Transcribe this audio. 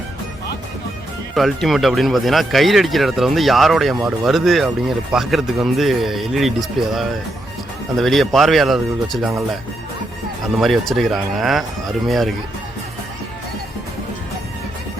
Ultimate அப்படின்னு பார்த்தீங்கன்னா கயிறு அடிக்கிற இடத்துல வந்து யாரோடைய மாடு வருது அப்படிங்கிற பார்க்குறதுக்கு வந்து எல்இடி டிஸ்பிளே, அதாவது அந்த வெளியே பார்வையாளர்களுக்கு வச்சுருக்காங்கல்ல, அந்த மாதிரி வச்சுருக்கிறாங்க. அருமையாக இருக்குது.